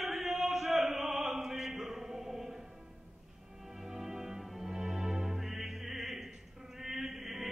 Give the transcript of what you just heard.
Желанный друг. Приди, приди.